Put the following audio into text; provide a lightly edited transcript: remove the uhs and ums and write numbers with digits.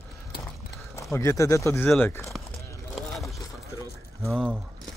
O, GTD to dieselek. Malowany 16 rok. No.